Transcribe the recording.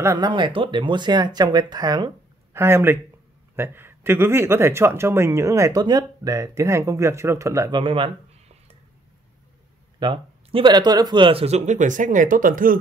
Là 5 ngày tốt để mua xe trong cái tháng 2 âm lịch. Đấy. Thì quý vị có thể chọn cho mình những ngày tốt nhất để tiến hành công việc cho được thuận lợi và may mắn. Đó. Như vậy là tôi đã vừa sử dụng cái quyển sách Ngày tốt toàn thư.